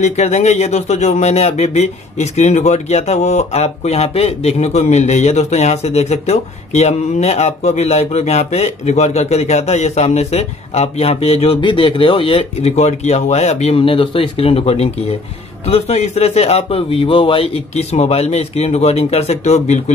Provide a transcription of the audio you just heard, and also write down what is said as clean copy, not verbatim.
Click कर देंगे। ये दोस्तों जो मैंने अभी भी स्क्रीन रिकॉर्ड किया था वो आपको यहाँ पे देखने को मिल रही है। दोस्तों यहाँ से देख सकते हो कि हमने आपको अभी लाइव प्रूफ यहाँ पे रिकॉर्ड करके दिखाया था। ये सामने से आप यहाँ पे जो भी देख रहे हो ये रिकॉर्ड किया हुआ है, अभी हमने दोस्तों स्क्रीन रिकॉर्डिंग की है। तो दोस्तों इस तरह से आप Vivo Y21 mobile में स्क्रीन रिकॉर्डिंग कर सकते हो बिल्कुल।